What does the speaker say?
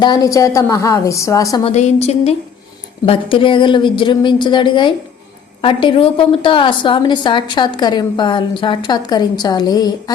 దానిచేత మహావిశ్వాసముదయించింది. భక్తిరేగలు విజృంభించదడిగాయి. అట్టి రూపముతో ఆ స్వామిని సాక్షాత్కరించాలి.